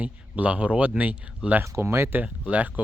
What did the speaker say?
Благородний, легко мити, легко.